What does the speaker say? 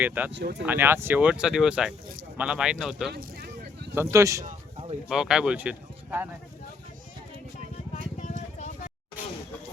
घेतात आणि आज शेवटचा दिवस आहे, मला माहीत नव्हतं. संतोष भाऊ, काय बोलशील? काय नाही.